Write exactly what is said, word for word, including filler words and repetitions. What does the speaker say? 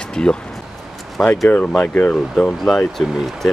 Jo. My girl, my girl, don't lie to me. Tell